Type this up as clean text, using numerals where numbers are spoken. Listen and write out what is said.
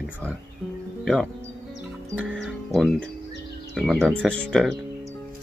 Fall. Ja. Und wenn man dann feststellt,